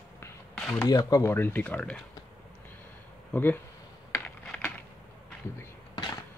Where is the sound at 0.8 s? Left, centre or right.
Left.